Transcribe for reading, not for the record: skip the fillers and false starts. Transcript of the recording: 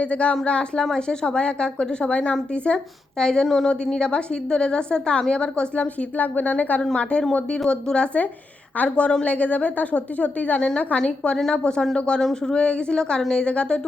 এই জায়গা আমরা আসলাম, এসে সবাই এক এক করে সবাই নামতিছে। তাই যে ননদিনীর আবার শীত ধরে যাচ্ছে, তা আমি আবার করছিলাম শীত লাগবে না, কারণ মাঠের মধ্যেই রোদ্দুর আছে আর গরম লেগে যাবে। তা সত্যি সত্যি জানেন না, খানিক পরে না প্রচণ্ড গরম শুরু হয়ে গেছিলো, কারণ এই জায়গাতে একটু।